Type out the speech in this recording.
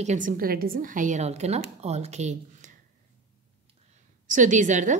We can simply write this in higher alkane or alkane. So these are the